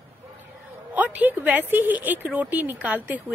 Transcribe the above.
और ठीक वैसी ही एक रोटी निकालते हुए।